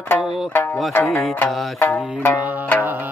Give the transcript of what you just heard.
とわしたしま。